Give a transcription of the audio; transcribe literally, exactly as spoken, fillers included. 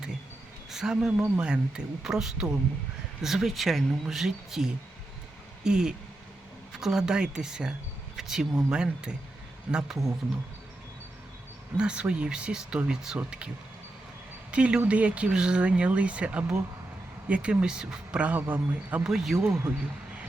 Саме моменти у простому, звичайному житті. І вкладайтеся в ці моменти наповну, на свої всі сто відсотків. Ті люди, які вже зайнялися або якимись вправами, або йогою,